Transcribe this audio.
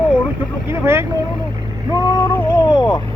นู่นจุดลูกกี้เพลงนู่นนู่นนู่นนู่นโอ้